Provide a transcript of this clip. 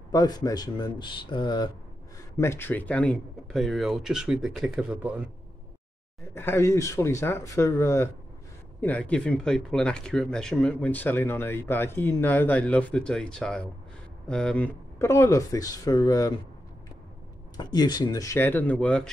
Both measurements, metric and imperial, just with the click of a button. How useful is that for you know, giving people an accurate measurement when selling on eBay? You know they love the detail. But I love this for use in the shed and the workshop.